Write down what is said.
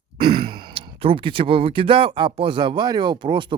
Трубки ці повикидав, а позаварював просто.